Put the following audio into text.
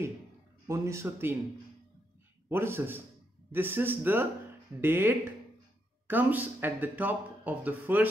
1903. What is this? This is the date comes at the top of the first.